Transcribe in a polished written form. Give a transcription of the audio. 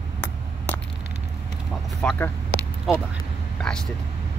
Motherfucker. Hold on. Bastard.